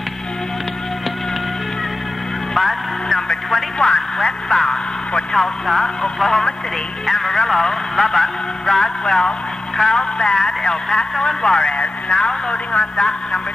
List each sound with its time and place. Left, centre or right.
2.5 s music: centre
3.9 s a sound: centre
6.1 s a man's voice: centre; by 12.5 s left